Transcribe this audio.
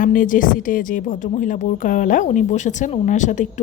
সামনে যে সিটে যে ভদ্রমহিলা বোরকাওয়ালা উনি বসেছেন, ওনার সাথে একটু।